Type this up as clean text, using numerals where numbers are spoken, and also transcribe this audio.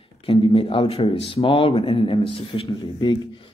Can be made arbitrarily small when n and m is sufficiently big.